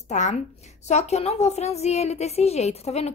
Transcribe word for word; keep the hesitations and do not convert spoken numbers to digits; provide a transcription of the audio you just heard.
tá? Só que eu não vou franzir ele desse jeito, tá vendo?